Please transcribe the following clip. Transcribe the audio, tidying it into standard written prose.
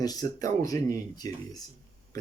Та уже не интересен.